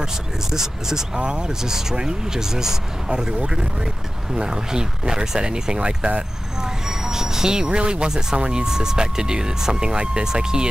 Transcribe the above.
Person. Is this odd? Is this strange? Is this out of the ordinary? No, he never said anything like that. He really wasn't someone you'd suspect to do something like this. Like, he